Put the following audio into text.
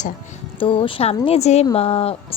তো সামনে যে